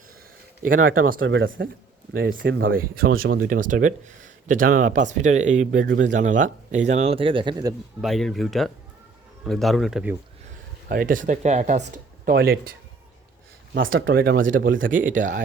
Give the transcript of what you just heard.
এখানে একটা master bed আছে, সেমভাবে সমান সমান দুইটা মাস্টার বেড। এটা জানালা, 5 ফিটের এই বেডরুমের জানালা। এই জানালা থেকে দেখেন এটা বাইরের ভিউটা অনেক দারুণ একটা ভিউ। আর এটার সাথে একটা attached toilet, master toilet আমরা যেটা বলে থাকি, এটা।